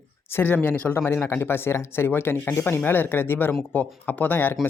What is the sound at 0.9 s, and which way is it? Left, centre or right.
Speech, left.